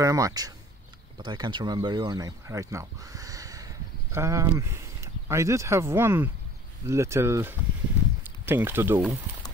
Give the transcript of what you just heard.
Very much, but I can't remember your name right now. I did have one little thing to do.